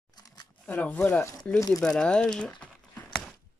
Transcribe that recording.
Alors voilà le déballage.